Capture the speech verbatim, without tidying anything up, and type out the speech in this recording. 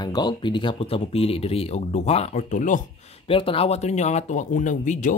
Angle, pwede ka po ta mopili diri og duha or tulo. Pero tan-awa to ninyo ang atoang unang video.